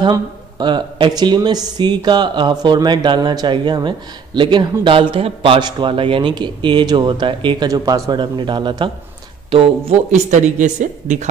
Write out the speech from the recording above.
हम एक्चुअली में सी का फॉर्मेट डालना चाहिए हमें, लेकिन हम डालते हैं पास्ट वाला, यानी कि ए जो होता है, ए का जो पासवर्ड हमने डाला था तो वो इस तरीके से दिखा।